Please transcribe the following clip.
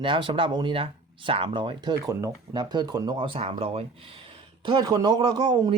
นะครับสำหรับองค์นี้นะ300เทิดขนนกนะครับเทิดขนนกเอา300เทิดขนนกแล้วก็องค์นี้